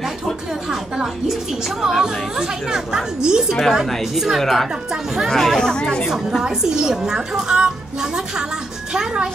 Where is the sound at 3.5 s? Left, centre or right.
Centre.